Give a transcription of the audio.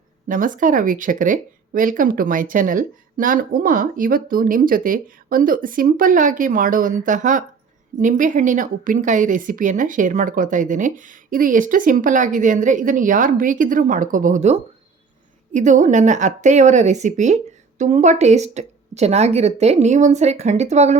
ನಮಸ್ಕಾರ ವೀಕ್ಷಕರೇ, welcome to my channel. ನಾನು ಉಮಾ. ಇವತ್ತು ನಿಮ್ಮ ಜೊತೆ ಒಂದು ಸಿಂಪಲ್ಲಾಗಿ ಮಾಡುವಂತಹ ನಿಂಬೆಹಣ್ಣಿನ ಉಪ್ಪಿನಕಾಯಿ ರೆಸಿಪಿಯನ್ನು ಶೇರ್ ಮಾಡ್ಕೊಳ್ತಾ ಇದ್ದೇನೆ. ಇದು ಎಷ್ಟು ಸಿಂಪಲ್ ಆಗಿದೆ ಅಂದರೆ ಇದನ್ನು ಯಾರು ಬೇಕಿದ್ದರೂ ಮಾಡ್ಕೋಬಹುದು. ಇದು ನನ್ನ ಅತ್ತೆಯವರ ರೆಸಿಪಿ. ತುಂಬ ಟೇಸ್ಟ್ ಚೆನ್ನಾಗಿರುತ್ತೆ. ನೀವೊಂದ್ಸರಿ ಖಂಡಿತವಾಗ್ಲೂ.